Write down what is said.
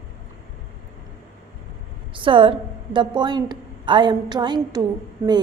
Sir, the point I am trying to make.